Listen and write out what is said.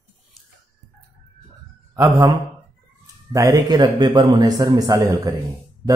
अब हम दायरे के रकबे पर मुनहसर मिसालें हल करेंगे।